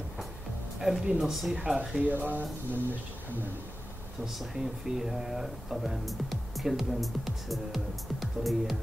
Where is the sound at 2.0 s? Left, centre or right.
Right.